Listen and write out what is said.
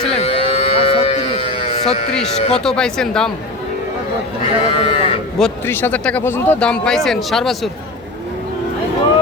ছিলেন 36। কত পাইছেন দাম? 32,000 টাকা পর্যন্ত দাম পাইছেন। সার বাছুর।